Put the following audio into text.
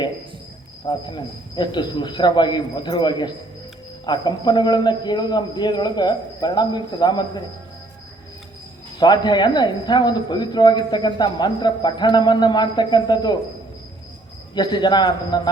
ಪ್ರಾರ್ಥನೆ ಎಷ್ಟು ಸುಶ್ರವಾಗಿ ಮಧುರವಾಗಿ ಎಷ್ಟು ಆ ಕಂಪನಗಳನ್ನು ಕೇಳೋದು ನಮ್ಮ ದೇಹದೊಳಗೆ ಪರಿಣಾಮ ಬೀರ್ತದ. ಮತ್ತೆ ಸ್ವಾಧ್ಯಾಯ ಅಂದ್ರೆ ಇಂಥ ಒಂದು ಪವಿತ್ರವಾಗಿರ್ತಕ್ಕಂಥ ಮಂತ್ರ ಪಠಣವನ್ನು ಮಾಡ್ತಕ್ಕಂಥದ್ದು. ಎಷ್ಟು ಜನ ಅದನ್ನು.